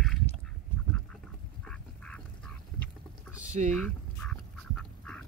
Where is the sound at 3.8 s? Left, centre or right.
Centre.